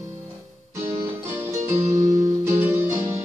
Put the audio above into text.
(no speech)